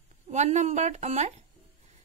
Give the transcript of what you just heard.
1 নম্বৰত আমাৰ।